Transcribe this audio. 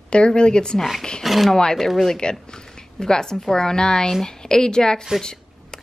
They're a really good snack. I don't know why, they're really good. We've got some 409 Ajax, which